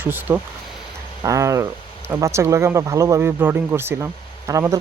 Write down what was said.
সুস্থ। আর বাচ্চাগুলোকে আমরা ভালোভাবে ব্রডিং করছিলাম। আর আমাদের।